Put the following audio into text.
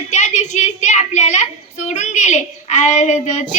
त्या दिवशी ते आपल्याला सोडून गेले.